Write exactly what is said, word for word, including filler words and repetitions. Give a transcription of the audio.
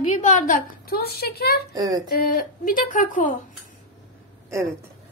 Bir bardak toz şeker. Evet. E, bir de kakao. Evet.